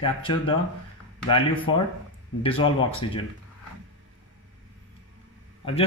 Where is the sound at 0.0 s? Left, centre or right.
Centre.